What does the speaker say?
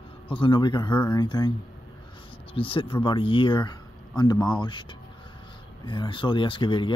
Luckily nobody got hurt or anything. It's been sitting for about a year, undemolished. And I saw the excavator